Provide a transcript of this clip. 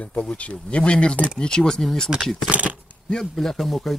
Получил. Не вымерзнет, ничего с ним не случится. Нет, бляха-муха.